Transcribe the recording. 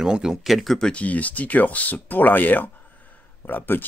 Donc quelques petits stickers pour l'arrière. Voilà, petit.